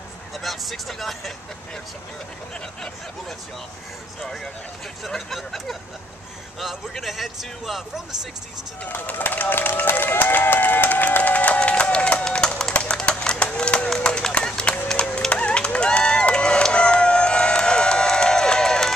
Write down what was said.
About 69. We'll let you off. Sorry, I got right there. We're going to head to from the 60s to the.